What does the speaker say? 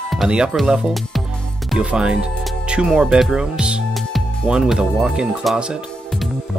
On the upper level, you'll find two more bedrooms, one with a walk-in closet, a